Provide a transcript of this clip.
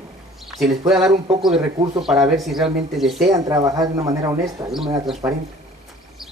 Se les pueda dar un poco de recurso para ver si realmente desean trabajar de una manera honesta, de una manera transparente.